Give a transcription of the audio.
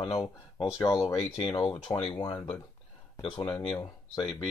I know most of y'all over 18 or over 21, but just want to, say be